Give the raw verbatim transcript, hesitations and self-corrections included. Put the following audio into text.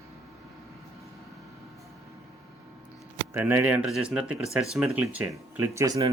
Pen ID enter చేసిన తర్వాత ఇక్కడ సెర్చ్ మీద క్లిక్ చేయండి. క్లిక్ చేసిన.